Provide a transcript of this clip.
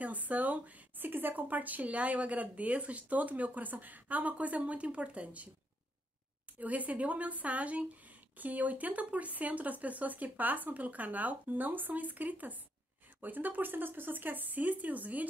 Atenção. Se quiser compartilhar, eu agradeço de todo o meu coração. Ah, uma coisa muito importante. Eu recebi uma mensagem que 80% das pessoas que passam pelo canal não são inscritas. 80% das pessoas que assistem os vídeos